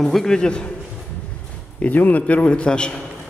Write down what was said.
Он выглядит. Идем на первый этаж.